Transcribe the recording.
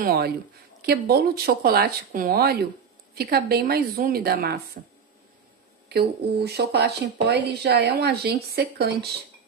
Óleo. Porque bolo de chocolate com óleo fica bem mais úmida a massa. Porque o chocolate em pó ele já é um agente secante.